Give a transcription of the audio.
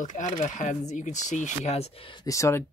Look out of her hands, you can see she has this sort of